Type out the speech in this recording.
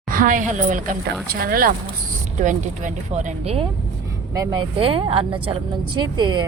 Hi hello welcome to our channel Ammus 2024 అండి. మేమైతే అరుణాచలం నుంచి